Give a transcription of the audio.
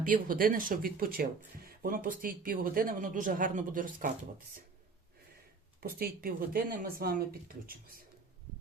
Півгодини, щоб відпочив. Воно постоїть півгодини, воно дуже гарно буде розкатуватися. Постоїть півгодини, ми з вами підключимося.